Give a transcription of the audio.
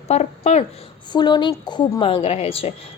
પર પણ ફૂલોની ખૂબ માંગ રહે છે.